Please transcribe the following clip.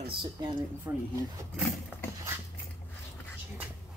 Sit down right in front of you here.